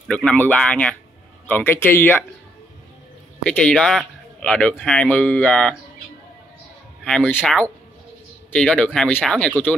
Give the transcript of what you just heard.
Được 53 nha. Còn cái chi á, cái chi đó là được 26. Chi đó được 26 nha cô chú.